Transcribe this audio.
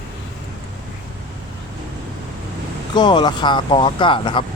ก็ราคากรองอากาศนะครับ